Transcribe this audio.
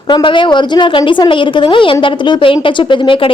ரொம்பவே ஒரிஜினல் கண்டிஷனில் இருக்குதுங்க. எந்த இடத்துலையும் பெயிண்ட் டச்சப் எதுவுமே கிடையாது.